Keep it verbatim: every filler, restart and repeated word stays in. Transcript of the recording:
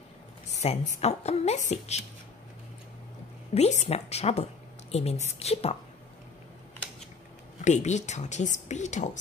Sends out a message. We smell trouble. It means keep out. Baby tortoise beetles.